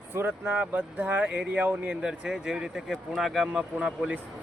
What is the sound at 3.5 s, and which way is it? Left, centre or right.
Speech, centre.